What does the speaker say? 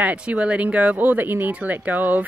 That you are letting go of all that you need to let go of.